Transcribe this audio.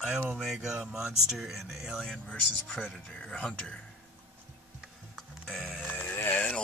I Am Omega, Monster, and Alien vs. Predator, or Hunter. And